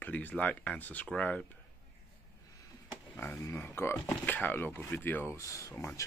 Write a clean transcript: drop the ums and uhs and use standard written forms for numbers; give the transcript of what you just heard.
Please like and subscribe. And I've got a catalogue of videos on my channel.